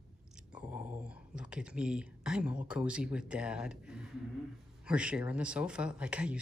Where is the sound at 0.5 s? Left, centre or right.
Centre.